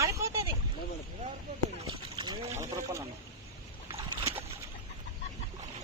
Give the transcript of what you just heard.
మారిపోతుంది. 40 రూపాయలు అన్న.